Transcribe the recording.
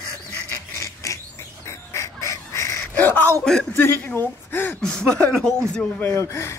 Auw, teringhond. Vuile hond, jongen, ben je ook.